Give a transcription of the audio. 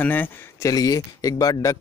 है। चलिए एक बार डक।